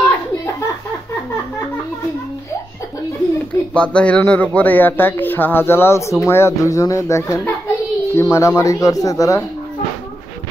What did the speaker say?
পাতা হিরণের উপরে অ্যাটাক, শাহজালাল সুমাইয়া দুজনে দেখেন কি মারামারি করছে তারা।